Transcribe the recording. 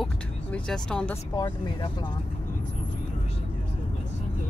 We just on the spot made a plan.